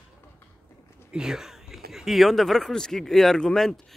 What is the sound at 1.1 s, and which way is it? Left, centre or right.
Speech, centre.